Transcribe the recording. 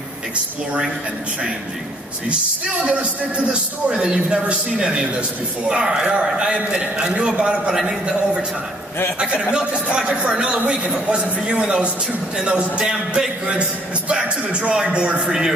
Exploring and changing. So you're still going to stick to the story that you've never seen any of this before. All right, I admit it. I knew about it, but I needed the overtime. I could have milked this project for another week if it wasn't for you and those damn baked goods. It's back to the drawing board for you.